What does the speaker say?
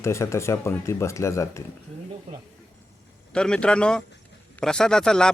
तशा तशा पंक्ती बसल्या जातील. तर मित्रांनो, प्रसादाचा लाभ.